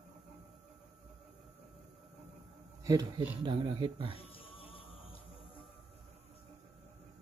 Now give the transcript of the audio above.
Hết rồi, hết rồi, đang hết bài.